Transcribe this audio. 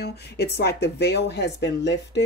It's like the veil has been lifted.